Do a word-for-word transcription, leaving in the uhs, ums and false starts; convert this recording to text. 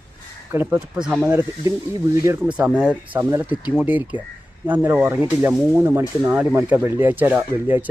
ഇപ്പോൾ ഇപ്പോൾ സമനില ഇത് ഈ വീഡിയോ എടുക്കുമ്പോൾ സമയ സമനില തെറ്റിക്കൊണ്ടേയിരിക്കുക. ഞാൻ ഇന്നലെ ഉറങ്ങിയിട്ടില്ല. മൂന്ന് മണിക്ക് നാല് മണിക്കാണ് വെള്ളിയാഴ്ച വെള്ളിയാഴ്ച.